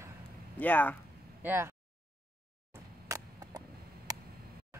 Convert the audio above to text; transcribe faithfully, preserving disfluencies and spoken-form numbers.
Yeah. Yeah.